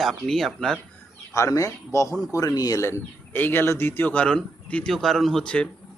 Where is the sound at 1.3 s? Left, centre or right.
Left.